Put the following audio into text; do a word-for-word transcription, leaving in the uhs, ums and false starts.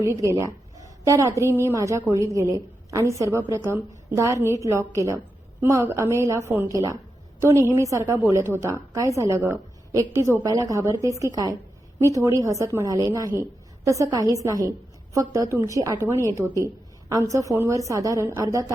खोलीत गेल्या. त्या रात्री मी माझ्या खोलीत गेले आणि सर्वप्रथम दार नीट लॉक केलं. मग अमेयला फोन केला. तो नेहमीसारखा बोलत होता. काय झालं ग, एकटी झोपायला घाबरतेस की काय? मी थोडी हसत म्हणाले, नाही, तसं काहीच नाही, फक्त तुमची आठवण येत होती. आमचं फोनवर साधारण अर्धा.